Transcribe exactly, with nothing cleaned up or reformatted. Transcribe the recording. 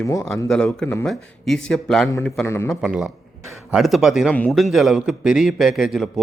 அந்த அளவுக்கு நம்ம ஈஸியாக பிளான் பண்ணி பண்ணணும்னா பண்ணலாம். அடுத்து பார்த்திங்கன்னா, முடிஞ்ச அளவுக்கு பெரிய பேக்கேஜில்.